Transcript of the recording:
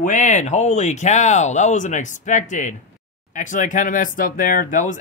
Win! Holy cow! That was unexpected. Actually, I kind of messed up there. That was